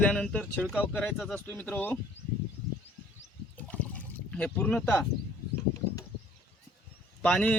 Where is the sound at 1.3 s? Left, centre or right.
Left.